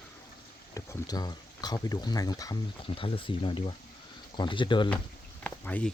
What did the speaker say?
เดี๋ยวผมจะเข้าไปดูข้างในตรงถ้ำของท่านฤาษีหน่อยดีกว่า ก่อนที่จะเดินไปอีก